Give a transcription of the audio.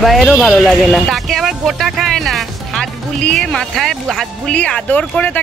বাবাইয়েরও ভালো লাগে না। তাকে আবার গোটা খায় না, হাত বুলিয়ে মাথায় হাত বুলিয়ে আদর করে।